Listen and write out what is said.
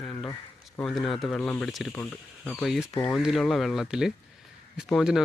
കണ്ടോ, സ്പോഞ്ചിനകത്ത് വെള്ളം പിടിച്ചിരിപ്പുണ്ട്. അപ്പോൾ ഈ സ്പോഞ്ചിലുള്ള വെള്ളത്തിൽ, ഈ സ്പോഞ്ചിനകത്ത്